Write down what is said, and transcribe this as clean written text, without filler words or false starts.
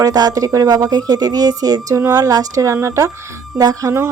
তাড়াতাড়ি করে বাবাকে খেতে দিয়েছি, এর জন্য আর লাস্টে রান্নাটা দেখানো।